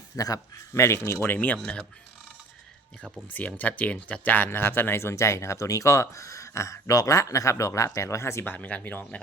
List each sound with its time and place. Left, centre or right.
0.2 s speech: left
1.6 s speech: centre
3.6 s speech: centre; by 8.5 s left
8.5 s speech: centre